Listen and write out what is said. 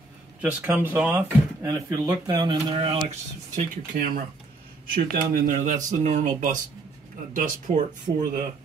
Just comes off, and if you look down in there, Alex, take your camera, shoot down in there. That's the normal dust port for the